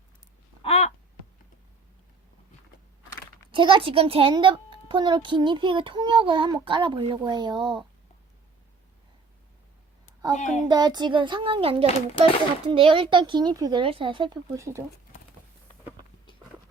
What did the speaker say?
아, 제가 지금 제 핸드폰으로 기니피그 통역을 한번 깔아보려고 해요. 아, 네. 근데 지금 상황이 안 좋아서 못 갈 것 같은데요. 일단 기니피그를 잘 살펴보시죠.